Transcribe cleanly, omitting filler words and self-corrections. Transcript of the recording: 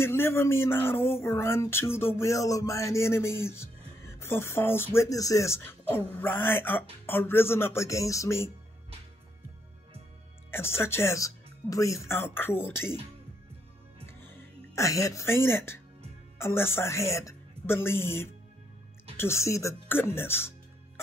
Deliver me not over unto the will of mine enemies, for false witnesses are risen up against me, and such as breathe out cruelty. I had fainted unless I had believed to see the goodness.